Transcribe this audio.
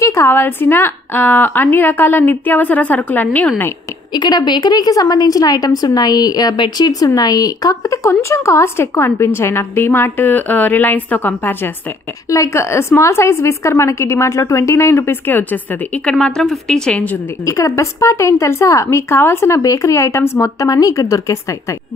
కావాల్సిన అన్ని రకాల నిత్యావసర సరుకులన్నీ ఉన్నాయి. ఇక్కడ బేకరీకి సంబంధించిన ఐటమ్స్ ఉన్నాయి, బెడ్షీట్స్ ఉన్నాయి. కాకపోతే కొంచెం కాస్ట్ ఎక్కువ అనిపించాయి నాకు డిమార్ట్ రిలయన్స్ తో కంపేర్ చేస్తే. Like small size whisker మనకి డిమార్ట్ లో 29 రూపీస్కే వచ్చేస్తుంది. ఇక్కడ మాత్రం 50 చేంజ్ ఉంది. ఇక్కడ బెస్ట్ పార్ట్ ఏంటి తెలుసా, మీకు కావాల్సిన బేకరీ ఐటమ్స్ మొత్తం అన్ని ఇక్కడ దొరికేస్తాయి.